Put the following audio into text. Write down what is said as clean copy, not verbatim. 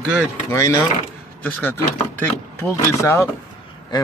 Good right now. Just got to pull this out.